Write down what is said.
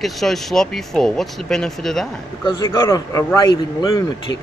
It so sloppy for? What's the benefit of that? Because they got a raving lunatic.